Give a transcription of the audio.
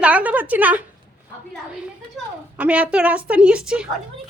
দাঁড়াতে পারছি না, আমি এত রাস্তা নিয়ে এসেছি।